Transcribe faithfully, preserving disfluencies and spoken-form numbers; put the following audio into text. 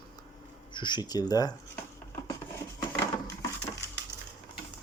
Şu şekilde.